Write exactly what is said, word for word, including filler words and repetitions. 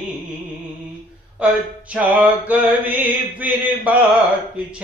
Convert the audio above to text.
अच्छा कवि फिर बात।